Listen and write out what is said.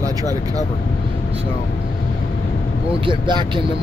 I try to cover. So we'll get back into